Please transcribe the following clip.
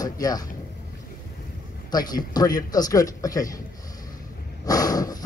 Yeah. Thank you. Brilliant. That's good. Okay.